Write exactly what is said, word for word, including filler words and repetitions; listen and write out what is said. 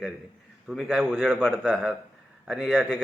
ठिकाणी तुम्ही काय उजेड पाडता आहात आणि या ठिकाणी.